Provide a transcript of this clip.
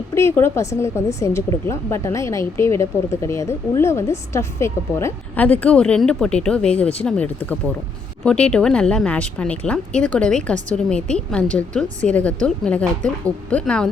இப்படியே கூட பசங்களுக்கு வந்து செஞ்சு கொடுக்கலாம். பட் ஆனால் நான் இப்படியே விட போகிறது கிடையாது. உள்ளே வந்து ஸ்டஃப் வைக்க போகிறேன். அதுக்கு ஒரு 2 பொட்டேட்டோ வேக வச்சு நம்ம எடுத்துக்க போகிறோம். பொட்டேட்டோவை நல்லா மேஷ் பண்ணிக்கலாம். இது கூடவே கஸ்தூரி மேத்தி, மஞ்சள் தூள், சீரகத்தூள், மிளகாய்த்தூள், உப்பு. நான் வந்து